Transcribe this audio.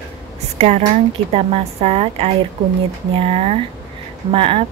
Sekarang kita masak air kunyitnya. Maaf.